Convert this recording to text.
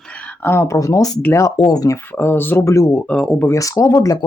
Прогноз для овнів. Зроблю обов'язково для.